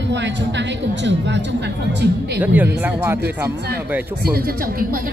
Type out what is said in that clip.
Ngoài chúng ta hãy cùng trở vào trong khán phòng chính để rất nhiều những lãng hoa tươi thắm về chúc mừng.